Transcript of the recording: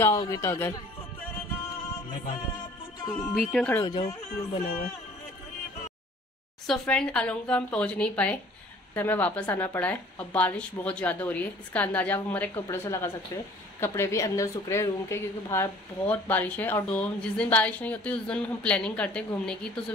जाओगे तो अगर मैं कहाँ जाऊँगा? बीच में खड़े हो जाओ, वो बना हुआ है। सो फ्रेंड, अलोंग तो हम पहुँच नहीं पाए, तो हमें वापस आना पड़ा है। और बारिश बहुत ज़्यादा हो रही है, इसका अंदाज़ा आप हमारे कपड़ों से लगा सकते हो। कपड़े भी अंदर सूख रहे हैं रूम के, क्योंकि बाहर बहुत बारिश है। और जिस दिन बारिश नहीं होती उस दिन हम प्लानिंग करते हैं घूमने की। तो।